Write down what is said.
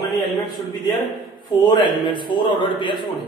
Many elements should be there? Four elements, four ordered pairs ہونے۔